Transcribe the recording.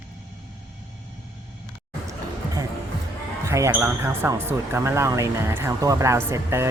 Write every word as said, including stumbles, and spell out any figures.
ใครอยากลองทั้งสองสูตรก็มาลองเลยนะ ทั้งตัว Brow Setter.